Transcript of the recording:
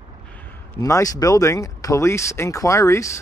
Nice building, police inquiries.